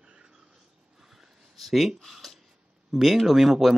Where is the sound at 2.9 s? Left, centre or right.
Centre.